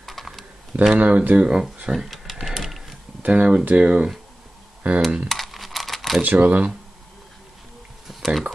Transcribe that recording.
Then I would do, oh sorry. Then I would do Edgolo, then.